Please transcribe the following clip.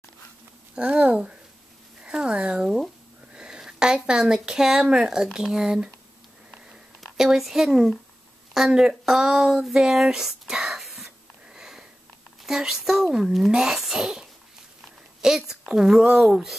Oh, hello. I found the camera again. It was hidden under all their stuff. They're so messy. It's gross.